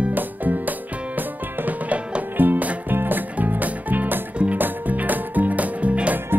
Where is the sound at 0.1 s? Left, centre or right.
Right.